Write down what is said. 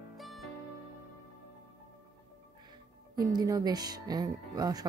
ইমদিনও বেশ।